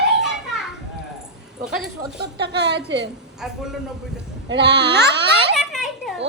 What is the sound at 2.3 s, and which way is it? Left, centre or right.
Speech, right.